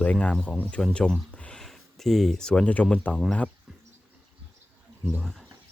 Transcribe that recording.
วยงามของชวนชม ที่สวนชวนชมบุญต๋องนะครับ ดูฮะ